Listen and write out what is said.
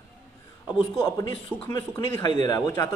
अब उसको अपनी सुख में सुख नहीं दिखाई दे रहा है, वो चाहता।